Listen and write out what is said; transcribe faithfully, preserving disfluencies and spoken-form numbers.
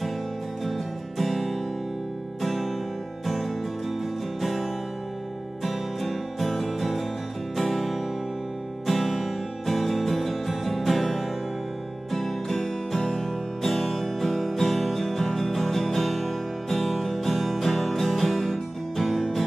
(no speech)